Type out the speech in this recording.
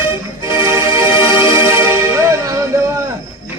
ए, नारायण देवा.